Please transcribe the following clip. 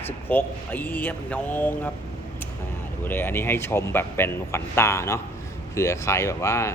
86ไอ้ครับน้องครับ ดูเลยอันนี้ให้ชมแบบเป็นขวัญตาเนาะเผื่อใครแบบว่า